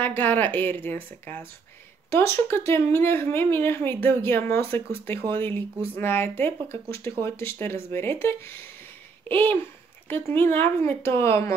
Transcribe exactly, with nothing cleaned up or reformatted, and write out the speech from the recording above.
Гара Ерден се казва. Точно като я минахме, минахме и дългия мост, ако сте ходили, го знаете, пък ако ще ходите, ще разберете. И като минаваме този мост,